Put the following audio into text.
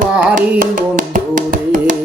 পারি বন্ধু রে।